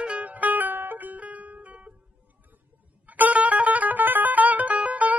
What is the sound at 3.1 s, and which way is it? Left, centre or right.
Music, right.